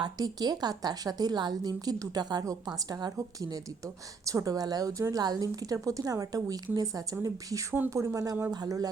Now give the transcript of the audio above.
বাটি কেক আর তার সাথে লাল নিমকি 2 টাকার হোক 5 টাকার হোক কিনে দিত ছোটোবেলায়। ওই জন্য লাল নিমকিটার প্রতি না আমার একটা উইকনেস আছে, মানে ভীষণ পরিমাণে আমার ভালো লাগে।